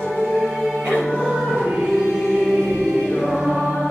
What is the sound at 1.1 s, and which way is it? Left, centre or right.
Music, centre.